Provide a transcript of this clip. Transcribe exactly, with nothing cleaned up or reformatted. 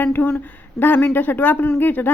ठेवून दहा मिनिटासाठी वापरून घ्यायचं. दहा.